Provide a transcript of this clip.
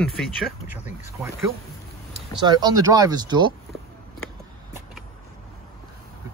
Feature, which I think is quite cool. So on the driver's door, we've